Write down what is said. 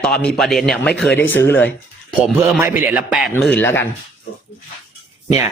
ตอนมีประเด็นเนี่ยไม่เคยได้ซื้อเลย ผมเพิ่มให้ไปเหรียญละ80,000แล้วกัน เนี่ย